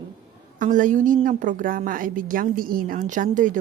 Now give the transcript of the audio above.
Ang layunin ng programa ay bigyang diin ang gender.